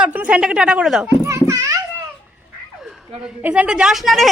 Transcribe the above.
তুমি স্যান্টাকে টাটা করে দাও। এই স্যান্টা যাস না রে।